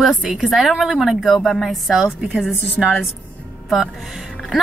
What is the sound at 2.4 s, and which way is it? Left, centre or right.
Speech, left.